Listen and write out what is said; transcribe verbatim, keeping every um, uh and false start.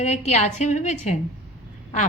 কি আছে ভেবেছেন?